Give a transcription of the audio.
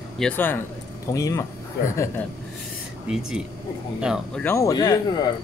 也算同音嘛。对，骊姬。不同音。嗯，然后我在。是。